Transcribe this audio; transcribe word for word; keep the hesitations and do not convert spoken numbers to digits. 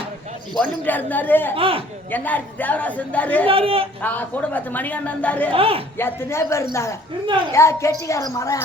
பொண்ணுகிட்ட இருந்தாரு. ஆ. என்ன தேவராசு இருந்தாரு. இருந்தாரு. ஆ, கூட பத்து மணிகண்டன் இருந்தாரு. ஆ. எத்தனையோ பேர் இருந்தாங்க. இருந்தாங்க. ஏன் கெட்டிக்கார மரம்.